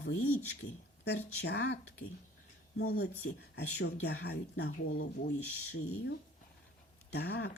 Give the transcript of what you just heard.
Рукавички, перчатки. Молодці. А що вдягають на голову і шию? Так,